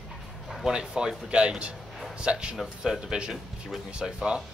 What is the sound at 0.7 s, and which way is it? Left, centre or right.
A man's voice, right.